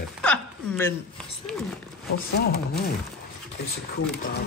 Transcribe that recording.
Mint. What's that? I don't know. It's a cool bag.